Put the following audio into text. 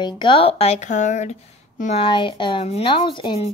There you go. I colored my nose in.